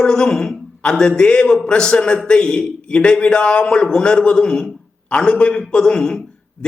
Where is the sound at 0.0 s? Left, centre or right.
Centre.